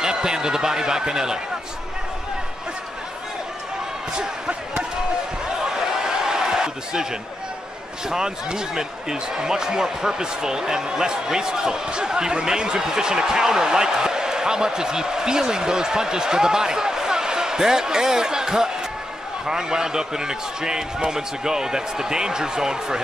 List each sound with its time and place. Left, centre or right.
0.0 s speech: centre
5.6 s a sound: centre
8.1 s speech: centre